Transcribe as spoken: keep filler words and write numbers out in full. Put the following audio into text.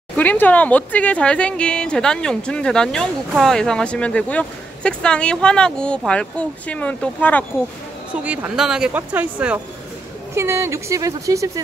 그림처럼 멋지게 잘생긴 재단용, 준재단용 국화 예상하시면 되고요. 색상이 환하고 밝고 심은 또 파랗고 속이 단단하게 꽉 차 있어요. 키는 육십에서 칠십 센티미터.